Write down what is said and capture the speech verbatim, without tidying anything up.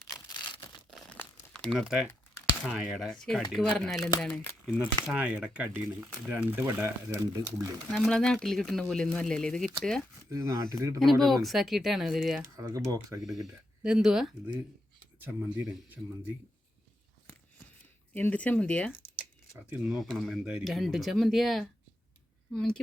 ഇന്നത്തെ ചായയുടെ കടി ശരിക്ക് പറഞ്ഞാൽ എന്താണ്? ഇന്നത്തെ ചായയുടെ കടിയാണ് രണ്ട് വട, രണ്ട് ഉള്ളി. നമ്മളെ നാട്ടിൽ കിട്ടുന്ന പോലെയൊന്നും അല്ലല്ലേ ഇത് കിട്ടുക? ഇത് നാട്ടിൽ കിട്ടുന്ന പോലെ. അങ്ങനെ ബോക്സ് ആക്കിയിട്ടാണോ തരിക? അതൊക്കെ ബോക്സ് ആക്കിയിട്ട് കിട്ടുക. ഇതെന്തുവാ? ഇത് ചമ്മന്തിയാണ്, ചമ്മന്തി. എന്ത് ചമ്മന്തിയാ? അത് തിന്ന് നോക്കണം എന്തായിരിക്കും. രണ്ട് ചമ്മന്തിയാ. ഉം, എനിക്ക്.